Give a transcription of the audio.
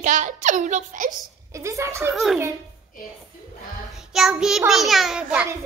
Got tuna fish. Is this actually chicken? It's tuna. Yeah, Mommy, what is